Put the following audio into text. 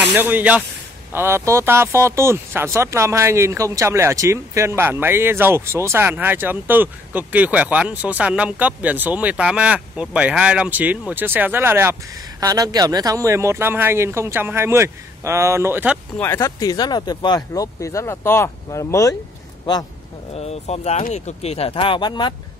Nhé quý vị nhá. Toyota Fortuner sản xuất năm 2009, phiên bản máy dầu số sàn 2.4, cực kỳ khỏe khoắn, số sàn 5 cấp, biển số 18A 17259, một chiếc xe rất là đẹp. Hạn đăng kiểm đến tháng 11 năm 2020. Nội thất, ngoại thất thì rất là tuyệt vời, lốp thì rất là to và mới. Vâng, form dáng thì cực kỳ thể thao, bắt mắt.